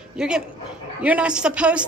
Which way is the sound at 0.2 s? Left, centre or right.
Centre.